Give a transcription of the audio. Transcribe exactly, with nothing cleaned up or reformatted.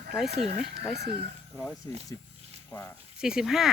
ร้อยสี่ไหมร้อยสี่ ร้อยสี่สิบกว่า สี่สิบห้า